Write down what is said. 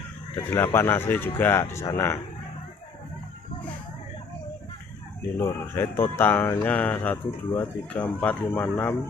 Ada 8 AC juga di sana. Ini lur, saya totalnya 1 2 3 4 5 6.